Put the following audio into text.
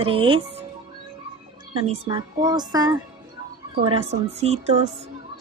3, la misma cosa, corazoncitos.